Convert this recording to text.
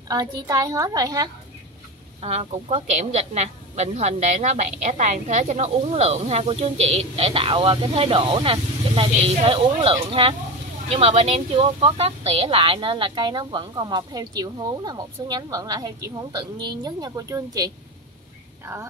Chia tay hết rồi ha. Cũng có kẽm gịch nè, bình hình để nó bẻ tàn thế cho nó uốn lượn ha cô chú anh chị, để tạo cái thế đổ nè. Trên đây thì thế uốn lượn ha. Nhưng mà bên em chưa có cắt tỉa lại nên là cây nó vẫn còn mọc theo chiều hướng nè, một số nhánh vẫn là theo chiều hướng tự nhiên nhất nha cô chú anh chị. Đó.